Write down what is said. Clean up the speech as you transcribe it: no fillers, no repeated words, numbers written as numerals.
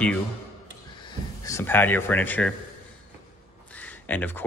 Some patio furniture, and of course,